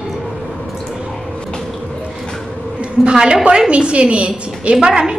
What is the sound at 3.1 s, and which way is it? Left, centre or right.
A woman's voice, right.